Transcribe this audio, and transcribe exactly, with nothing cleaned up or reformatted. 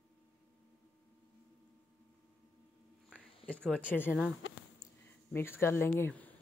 इसको अच्छे से ना मिक्स कर लेंगे।